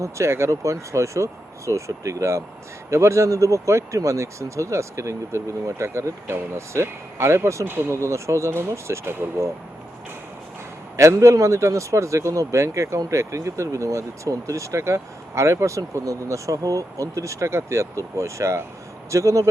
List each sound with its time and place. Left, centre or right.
0.0 s speech: right
10.9 s speech: right